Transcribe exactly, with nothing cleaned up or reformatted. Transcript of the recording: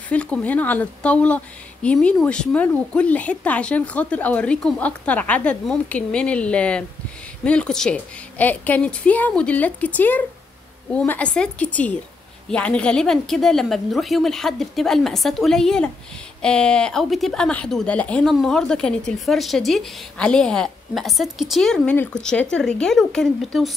لكم هنا على الطاولة يمين وشمال وكل حتة عشان خاطر اوريكم أكتر عدد ممكن من من الكوتشات. كانت فيها موديلات كتير ومقاسات كتير، يعني غالبا كده لما بنروح يوم الحد بتبقى المقاسات قليله أو بتبقى محدودة. لا هنا النهارده كانت الفرشة دي عليها مقاسات كتير من الكوتشات الرجال، وكانت بتوصل.